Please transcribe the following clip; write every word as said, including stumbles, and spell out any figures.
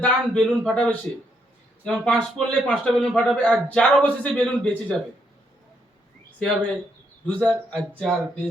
দান বেলুন ফাটাবে সে। যেমন পাঁচ পড়লে পাঁচটা বেলুন ফাটাবে, আর যার অবশেষে বেলুন বেঁচে যাবে সে হবে লুজার, আর যার।